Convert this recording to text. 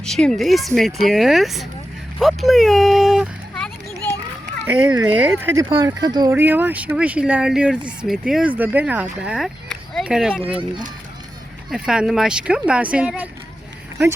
Şimdi İsmet Yağız hopluyor. Hadi gidelim. Evet, hadi parka doğru yavaş yavaş ilerliyoruz İsmet Yağız'la beraber. Karaburun'da. Efendim aşkım, ben seni... Önce